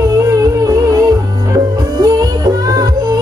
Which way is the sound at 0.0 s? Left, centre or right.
Right.